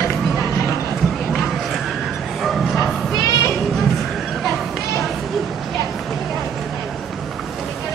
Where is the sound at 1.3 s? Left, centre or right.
Centre.